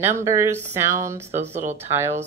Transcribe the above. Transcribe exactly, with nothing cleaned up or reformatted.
Numbers, sounds, those little tiles.